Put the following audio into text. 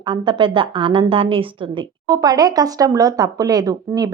అంత పెద్ద ఆనందాన్ని ఇస్తుంది. నువ్వు పడే కష్టంలో తప్పు లేదు. నీ.